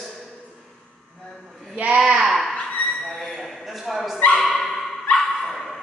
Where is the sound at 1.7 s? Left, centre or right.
Right.